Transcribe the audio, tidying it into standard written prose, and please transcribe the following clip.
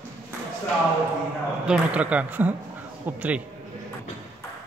Extraordinar. Domnul Trăcan, 8-3.